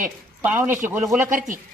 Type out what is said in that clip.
पाहुण्याशी गुलगुल करती.